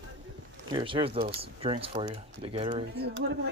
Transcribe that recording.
Here's those drinks for you, the Gatorade. What about